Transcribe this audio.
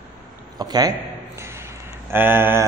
Okay.